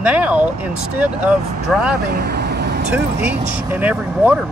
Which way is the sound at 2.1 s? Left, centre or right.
Right.